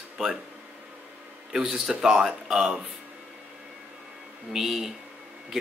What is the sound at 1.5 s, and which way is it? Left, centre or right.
Speech, centre.